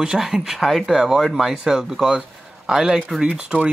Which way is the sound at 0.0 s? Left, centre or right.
Centre.